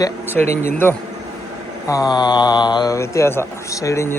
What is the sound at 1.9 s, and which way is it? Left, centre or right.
Speech, centre.